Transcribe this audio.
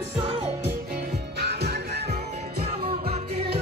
Song. I like that old timer rockin'.